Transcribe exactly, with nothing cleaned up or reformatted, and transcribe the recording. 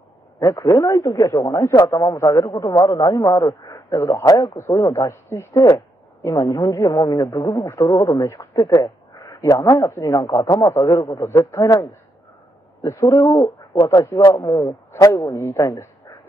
ね、食えない時はしょうがないんですよ。頭も下げることもある、何もある。だけど早くそういうのを脱出して、今日本人もみんなブクブク太るほど飯食ってて、嫌なやつになんか頭下げることは絶対ないんです。で、それを私はもう最後に言いたいんです。